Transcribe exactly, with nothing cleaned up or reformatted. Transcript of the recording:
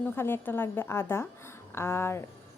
খালি একটা লাগবে আদা আর।